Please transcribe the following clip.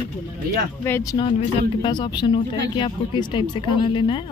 Veg non veg आपके पास option होता है कि आपको किस टाइप से खाना लेना है।